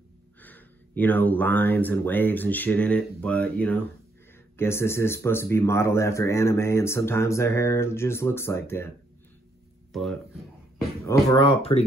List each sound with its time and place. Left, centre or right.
0.4 s speech: centre
9.9 s a sound: centre
11.1 s speech: centre